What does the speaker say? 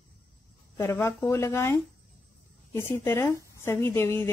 करवा को लगाएं। इसी तरह सभी देवी।